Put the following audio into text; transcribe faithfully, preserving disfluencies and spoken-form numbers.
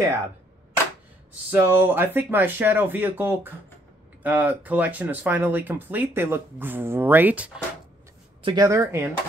Tab. So I think my Shadow Vehicle uh, collection is finally complete. They look great together, and